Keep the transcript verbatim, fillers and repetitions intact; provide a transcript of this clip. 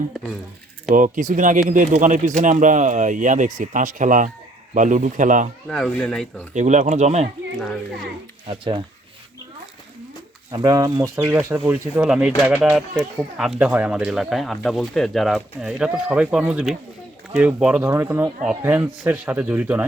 হুম। তো কিছুদিন আগে কিন্তু এই দোকানের পিছনে আমরা আহ, ইয়া দেখছি, তাস খেলা বা লুডো খেলা। না, ওগুলো নাই তো। এগুলো এখনো জমে? না, ওগুলো নেই। আচ্ছা, আমরা মোস্তাফিজ ভাইয়ের সাথে পরিচিত হলাম। এই জায়গাটাতে খুব আড্ডা হয় আমাদের এলাকায়। আড্ডা বলতে যারা আহ, এটা তো সবাই কর্মজীবী, কেউ বড় ধরনের কোনো অফেন্সের সাথে জড়িত নয়।